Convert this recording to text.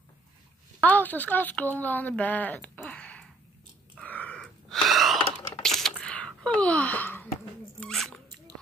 I was just going on the bed.